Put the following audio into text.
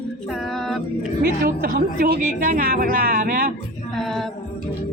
ครับ มีจุกสองจุกอีกต่างหากบักลาแม่ ครับ